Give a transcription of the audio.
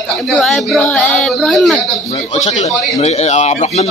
إبراهيم مجدي. شكل عبد الرحمن.